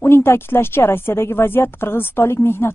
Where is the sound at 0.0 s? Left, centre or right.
Left.